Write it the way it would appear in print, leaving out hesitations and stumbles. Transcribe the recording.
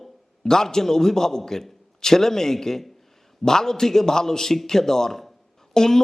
Guardian অভিভাবকের ছেলে মেয়েকে ভালো থেকে ভালো শিক্ষা দেওয়ার অন্য।